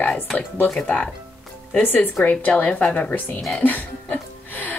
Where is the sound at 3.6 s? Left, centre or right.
Left.